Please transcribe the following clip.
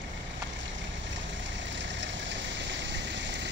(no speech)